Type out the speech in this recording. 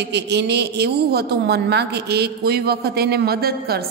કે એને એવું હતું મનમાં કે એ કોઈ વખત એને મદદ કરશે.